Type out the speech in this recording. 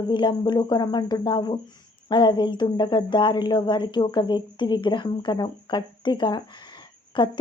విలంబులు కొనమంటున్నావు. అలా వెళ్తుండగా దారిలో వారికి ఒక వ్యక్తి విగ్రహం కత్తి.